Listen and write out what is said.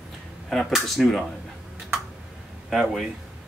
And I put the snood on it. That way,